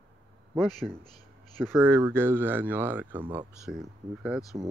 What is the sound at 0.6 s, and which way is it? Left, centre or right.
Speech, centre.